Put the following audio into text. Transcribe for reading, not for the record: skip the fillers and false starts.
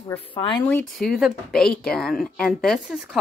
We're finally to the bacon, and this is